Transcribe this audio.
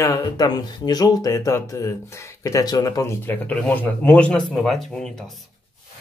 Там не желтое, это от котячего наполнителя, который можно смывать в унитаз.